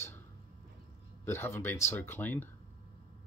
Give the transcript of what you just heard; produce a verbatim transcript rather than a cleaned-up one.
That haven't been so clean.